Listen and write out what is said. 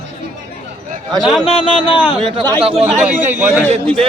না না না না। মুই একটা কথা কওয়া ভাই, কয় দিবে?